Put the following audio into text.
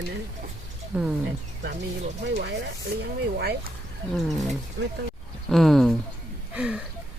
อืม สามีบอกไม่ไหวแล้วเลี้ยงไม่ไหว อืม ไม่ต้อง อืม